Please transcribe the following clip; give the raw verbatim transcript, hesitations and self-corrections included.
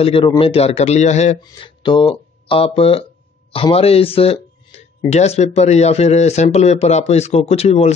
के रूप में तैयार कर लिया है। तो आप हमारे इस गैस पेपर या फिर सैंपल पेपर, आप इसको कुछ भी बोल।